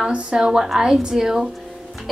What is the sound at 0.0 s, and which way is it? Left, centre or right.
A woman's voice, right.